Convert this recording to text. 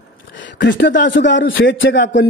కృష్ణదాసు గారు స్వేచ్ఛగా కొన్ని